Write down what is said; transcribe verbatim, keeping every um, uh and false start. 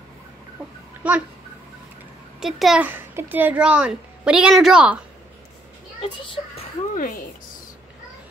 Come on. Get to, get to drawing. What are you gonna draw? It's a surprise.